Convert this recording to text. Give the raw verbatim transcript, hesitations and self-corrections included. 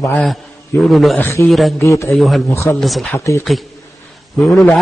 معاه يقولوا له أخيرا جيت أيها المخلص الحقيقي، ويقولوا له.